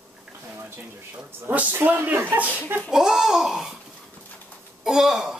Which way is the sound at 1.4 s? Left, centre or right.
Right.